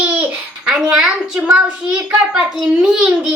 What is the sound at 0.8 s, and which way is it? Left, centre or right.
A child's voice, centre.